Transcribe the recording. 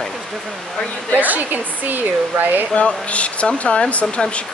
Are you there? But she can see you, right? Well, sometimes she.